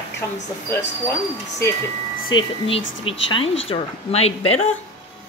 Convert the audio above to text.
Comes the first one. See if it needs to be changed or made better.